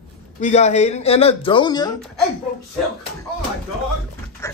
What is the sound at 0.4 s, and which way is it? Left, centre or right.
Speech, left.